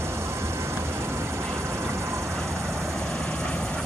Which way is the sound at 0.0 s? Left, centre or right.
Right.